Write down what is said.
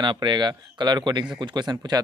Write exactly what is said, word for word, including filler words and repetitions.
पड़ेगा। Colour coding से कुछ क्वेश्चन पूछा।